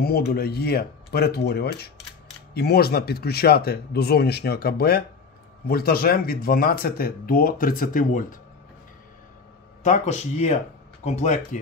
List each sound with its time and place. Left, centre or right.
0.0 s speech: left
9.8 s speech: left